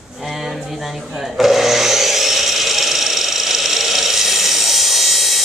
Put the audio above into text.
And then you put.